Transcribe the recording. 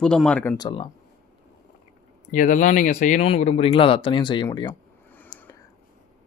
அற்புதமாக இருக்குன்னு சொல்லலாம். எதெல்லாம் நீங்கள் செய்யணும்னு விரும்புகிறீங்களோ அதை அத்தனையும் செய்ய முடியும்.